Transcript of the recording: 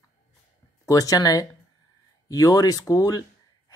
Question है, your school.